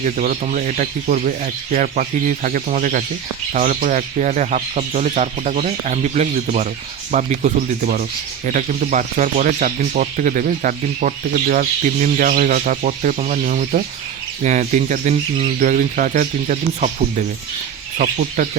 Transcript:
যেতে পারো। তোমরা এটা কী করবে, এক পেয়ার পাখি যদি থাকে তোমাদের কাছে, তাহলে পরে এক পেয়ারে হাফ কাপ জলে 4 ফোঁটা করে অ্যাম্বিপ্লেক্স দিতে পারো বা বিকোসুল দিতে পারো। এটা কিন্তু বাচ্চা হওয়ার পরে 4 দিন পর থেকে দেবে। 4 দিন পর থেকে দেওয়ার 3 দিন দেওয়া হয়ে গেল, তারপর থেকে তোমরা নিয়মিত 3-4 দিন, দু একদিন ছাড়া ছাড়া 3-4 দিন সব ফুড দেবে। সব ফুডটা।